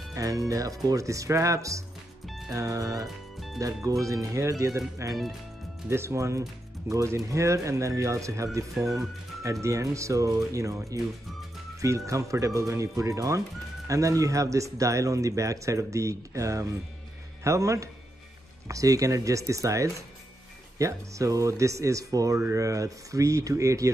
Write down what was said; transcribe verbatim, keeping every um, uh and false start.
And uh, of course the straps uh, that goes in here, the other end, this one goes in here, and then we also have the foam at the end, so you know you feel comfortable when you put it on. And then you have this dial on the back side of the um, helmet, so you can adjust the size. Yeah, so this is for uh, three to eight year.